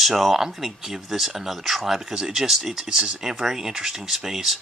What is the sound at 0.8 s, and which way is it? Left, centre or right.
Speech, centre.